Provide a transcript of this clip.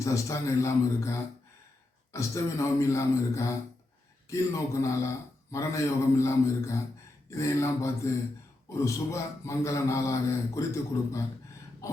சஷ்டாங்கம் இல்லாமல் இருக்கா, அஷ்டமி நவமி இல்லாமல் இருக்கா, கீழ் நோக்கு நாளா, மரண யோகம் இல்லாமல் இருக்கா, இதையெல்லாம் பார்த்து ஒரு சுப மங்கள நாளாக குறித்து கொடுப்பார்.